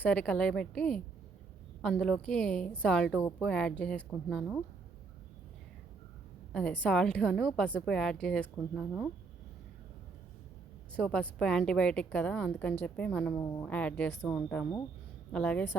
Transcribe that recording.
ఒకసారి కలయబెట్టి అందులోకి సాల్ట్, ఉప్పు యాడ్ చేసేసుకుంటున్నాను. అదే సాల్ట్ అను పసుపు యాడ్ చేసేసుకుంటున్నాను. సో పసుపు యాంటీబయాటిక్ కదా, అందుకని చెప్పి మనము యాడ్ చేస్తూ ఉంటాము. అలాగే.